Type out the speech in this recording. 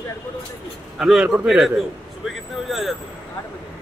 हम लोग एयरपोर्ट पे ही रहते हैं। सुबह कितने बजे आ जाते हो? 8 बजे।